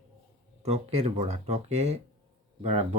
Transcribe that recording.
টকের বড়া, টকে।